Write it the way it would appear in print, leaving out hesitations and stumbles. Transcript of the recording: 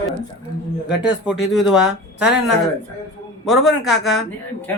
घटस्फोटित विधवा चालेल ना? चालेल, चालेल. बरोबर ना काका?